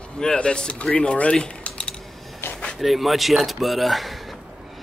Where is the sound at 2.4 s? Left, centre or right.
Left.